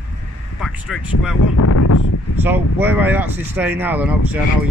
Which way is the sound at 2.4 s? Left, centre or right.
Centre.